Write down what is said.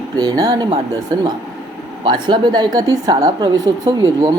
પ્રેરણા અને માર્ગદર્શનમાં પાછલા 2 દાયકાથી શાળા પ્રવેશોત્સવ યોજવામાં.